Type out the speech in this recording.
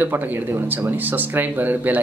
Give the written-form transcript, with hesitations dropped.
पटक हेर्दै हुनुहुन्छ भने सब्सक्राइब गरेर बेल।